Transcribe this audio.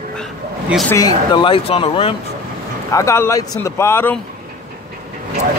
You see the lights on the rims? I got lights in the bottom.